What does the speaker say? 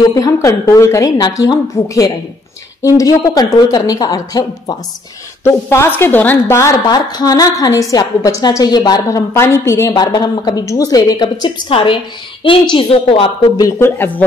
पे हम कंट्रोल करें, ना कि हम भूखे रहें। इंद्रियों को कंट्रोल करने का अर्थ है उपवास। तो उपवास के दौरान बार बार खाना खाने से आपको बचना चाहिए। बार बार हम पानी पी रहे हैं, बार बार हम कभी जूस ले रहे हैं, कभी चिप्स खा रहे हैं, इन चीजों को आपको बिल्कुल अवॉइड।